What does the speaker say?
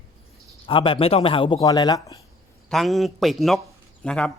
เอาแบบไม่ต้องไปหาอุปกรณ์อะไรละ ทั้งปีกนกนะครับ